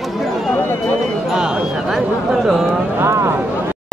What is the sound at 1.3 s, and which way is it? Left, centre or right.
Speech, centre.